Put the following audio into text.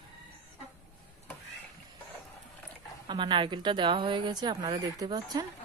আমার নারকেলটা দেওয়া হয়ে গেছে, আপনারা দেখতে পাচ্ছেন।